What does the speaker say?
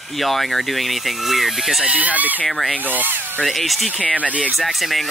yawing or doing anything weird, because I do have the camera angle for the HD cam at the exact same angle.